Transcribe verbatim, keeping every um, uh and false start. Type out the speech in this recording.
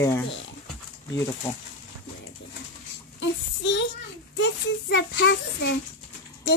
There. Beautiful. And see, this is the person.